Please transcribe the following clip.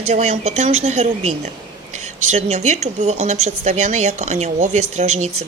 Działają potężne cherubiny. W średniowieczu były one przedstawiane jako aniołowie strażnicy